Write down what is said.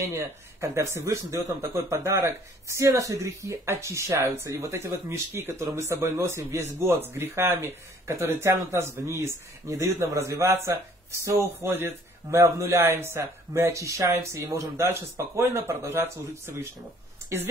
Когда Всевышний дает нам такой подарок, все наши грехи очищаются. И вот эти вот мешки, которые мы с собой носим весь год с грехами, которые тянут нас вниз, не дают нам развиваться, все уходит, мы обнуляемся, мы очищаемся и можем дальше спокойно продолжать служить Всевышнему.